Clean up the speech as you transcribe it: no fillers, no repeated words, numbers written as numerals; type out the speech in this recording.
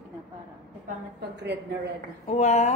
Na para. Pangit pag red na red. Wow.